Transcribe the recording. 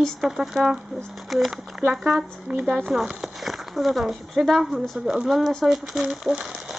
Lista taka, tu jest taki plakat, widać, no. No to mi się przyda, będę sobie oglądnę sobie po filmiku.